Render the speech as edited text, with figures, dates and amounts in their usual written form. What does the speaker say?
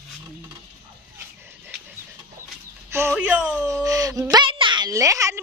Boyong. Ben alih ané